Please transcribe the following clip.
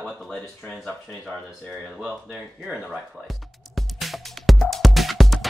What the latest trends, opportunities are in this area, well, you're in the right place.